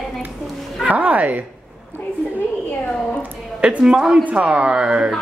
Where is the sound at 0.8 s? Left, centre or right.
Right.